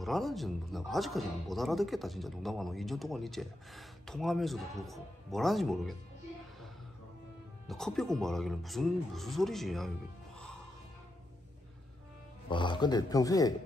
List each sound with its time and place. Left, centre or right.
0.0 s speech: centre
7.6 s speech: centre
12.4 s speech: centre